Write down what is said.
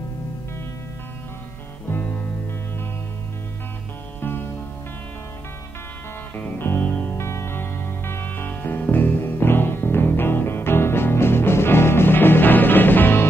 (no speech)